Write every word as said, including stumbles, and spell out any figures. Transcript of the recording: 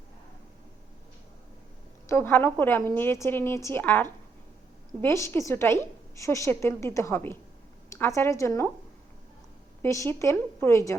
তো ভালো করে আমি নেড়ে চেড়ে নিয়েছি। আর বেশ কিছুটাই সর্ষের তেল দিতে হবে, আচারের জন্য বেশি তেল প্রয়োজন।